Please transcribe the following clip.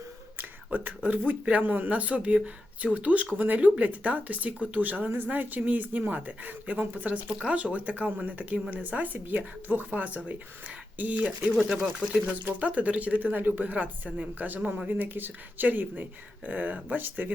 От рвуть прямо на собі цю тушку, вони люблять, да, то стійку туш, але не знають, чим її знімати. Я вам зараз покажу, ось такий у мене засіб є двохфазовий. І його потрібно зболтати. До речі, дитина любить гратися ним. Каже: "Мама, він якийсь чарівний". Бачите, він.